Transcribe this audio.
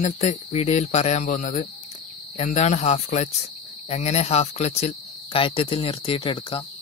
ഇന്നത്തെ വീഡിയോയിൽ പറയാൻ പോകുന്നത് എന്താണ് ഹാഫ് ക്ലച്ച്, എങ്ങനെ ഹാഫ് ക്ലച്ചിൽ കയറ്റത്തിൽ നിർത്തിയിട്ടെടുക്കാം.